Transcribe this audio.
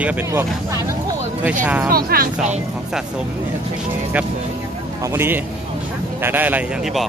นี่ก็เป็นพวก ถ้วยชามสองของสะสม ครับ ของพวกนี้ อยากได้อะไรอย่างที่บอก